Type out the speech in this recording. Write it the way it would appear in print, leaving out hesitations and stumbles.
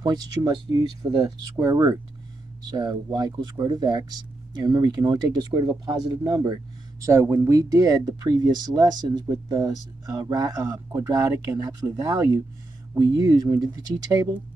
Points that you must use for the square root. So y equals square root of x. And remember, you can only take the square root of a positive number. So when we did the previous lessons with the quadratic and absolute value, we used, when we did the t-table,